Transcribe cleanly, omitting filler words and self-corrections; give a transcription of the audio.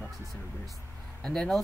Proxy servers. And then also